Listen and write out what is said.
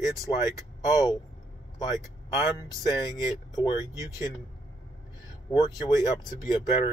It's like, oh, like I'm saying it where you can work your way up to be a better